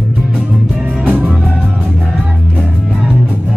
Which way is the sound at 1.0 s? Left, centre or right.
Right.